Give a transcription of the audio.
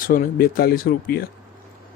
142 રૂપિયા.